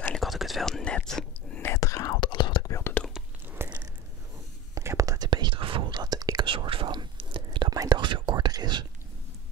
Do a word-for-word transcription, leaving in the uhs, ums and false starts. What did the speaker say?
Uiteindelijk had ik het wel net, net gehaald, alles wat ik wilde doen. Ik heb altijd een beetje het gevoel dat ik een soort van, dat mijn dag veel korter is.